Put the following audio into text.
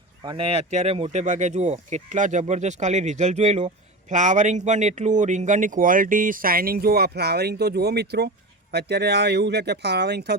અને અત્યારે મોટે ભાગે જુઓ કેટલા જબરજસ્ત, ખાલી રિઝલ્ટ જોઈ લો. ફ્લાવરિંગ પણ એટલું, રીંગણની ક્વોલિટી, શાઇનિંગ જુઓ. આ ફ્લાવરિંગ તો જુઓ મિત્રો, અત્યારે આ એવું છે કે ફ્લાવરિંગ થતું.